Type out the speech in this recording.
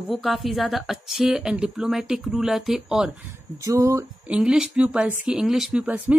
वो काफी ज्यादा अच्छे and diplomatic ruler थे और जो इंग्लिश पीपल्स में।